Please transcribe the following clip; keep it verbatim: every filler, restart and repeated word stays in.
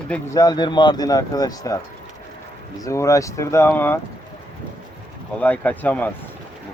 De güzel bir Mardin arkadaşlar. Bizi uğraştırdı ama kolay kaçamaz.